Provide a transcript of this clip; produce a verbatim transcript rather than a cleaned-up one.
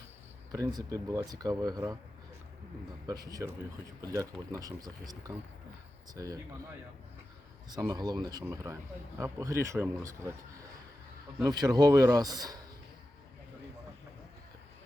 В принципі, була цікава гра. Да, в першу чергу я хочу подякувати нашим захисникам. Це як саме головне, що ми граємо. А по грі, що я можу сказати? Ми в черговий раз.